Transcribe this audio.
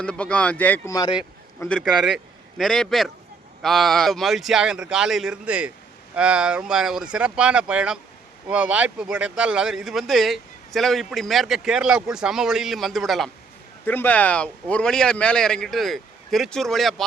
அந்த பக்கம் ஜெயக்குமார் வந்திருக்கிறாரு. நிறைய பேர் மகிழ்ச்சியாக இன்று காலையிலிருந்து ரொம்ப ஒரு சிறப்பான பயணம். வாய்ப்பு கிடைத்தால் இது வந்து சில இப்படி மேற்க கேரளாவுக்குள் சமவெளியிலும் வந்துவிடலாம். திரும்ப ஒரு வழியாக மேலே இறங்கிட்டு திருச்சூர் வழியாக.